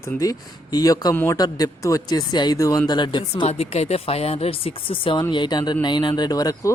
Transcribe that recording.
ఈ యొక్క motor depth వచ్చేసి 500 డెప్త్. మా దిక్కు అయితే 500, 6, 7, 800, 900 వరకు.